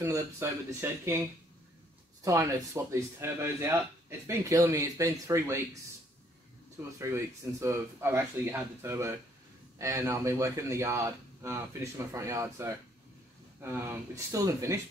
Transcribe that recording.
Another episode with the Shedking. It's time to swap these turbos out. It's been killing me. It's been 3 weeks, 2 or 3 weeks since I've actually had the turbo, and I've been working in the yard, finishing my front yard, so which still isn't finished.